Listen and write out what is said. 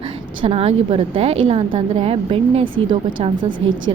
ಚೆನ್ನಾಗಿ ಬರುತ್ತೆ. ಇಲ್ಲ ಅಂತಂದರೆ ಬೆಣ್ಣೆ ಸೀದೋಗೋ ಚಾನ್ಸಸ್ ಹೆಚ್ಚಿರುತ್ತೆ.